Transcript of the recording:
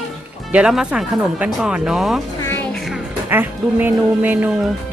เดี๋ยวเรามาสั่งขนมกันก่อนเนาะ ใช่ค่ะ อ่ะ ดูเมนูเมนู